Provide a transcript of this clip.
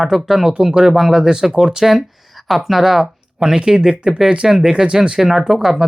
নাটকটা নতুন করে বাংলাদেশে করছেন। আপনারা অনেকেই দেখতে পেয়েছেন, দেখেছেন সে নাটক। আপনাদের।